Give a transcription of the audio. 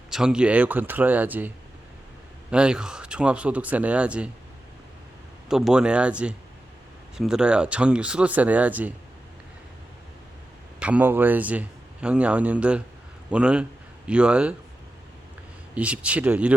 전기 에어컨 틀어야지. 아이고, 종합소득세 내야지. 또 뭐 내야지. 힘들어요. 전기 수도세 내야지. 밥 먹어야지. 형님 아버님들, 오늘 6월 27일 일요일.